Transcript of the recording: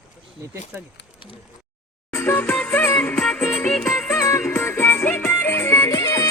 नितेशचा घे. खाते मी कसम तुझ्याशी करीन लगीन.